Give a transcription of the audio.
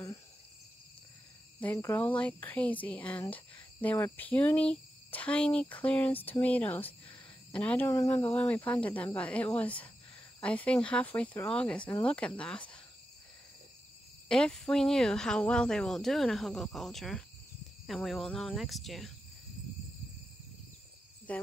They grow like crazy, and they were puny, tiny clearance tomatoes. And I don't remember when we planted them, but it was, I think, halfway through August. And look at that. If we knew how well they will do in a hugelkultur, and we will know next year, then